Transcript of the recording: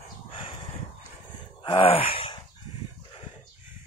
Ah.